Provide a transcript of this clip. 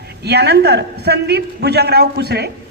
यानंतर संदीप भुजंगराव कुसळे.